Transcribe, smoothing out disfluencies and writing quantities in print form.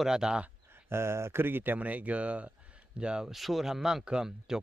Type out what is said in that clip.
수월하다. 그러기 때문에 이제 수월한 만큼.